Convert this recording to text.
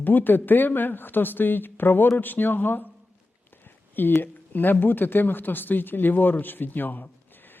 Бути тими, хто стоїть праворуч нього, і не бути тими, хто стоїть ліворуч від нього.